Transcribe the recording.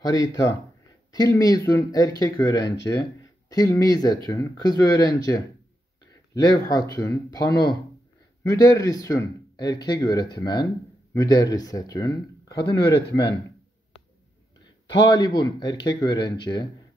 Harita. Tilmizun erkek öğrenci. Tilmizetün kız öğrenci. Levhatün pano. Müderrisun erkek öğretmen. Müderrisetün kadın öğretmen. Talibun erkek öğrenci.